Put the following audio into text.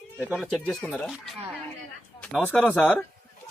అకౌంట్లో చెక్ చేసుకున్నారా? నమస్కారం సార్.